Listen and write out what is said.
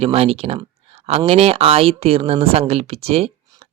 തീരുമാനിക്കണം. അങ്ങനെ ആയിത്തീർന്നെന്ന് സങ്കല്പിച്ച്.